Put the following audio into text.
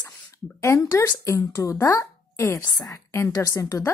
Enters into the air sac. Enters into the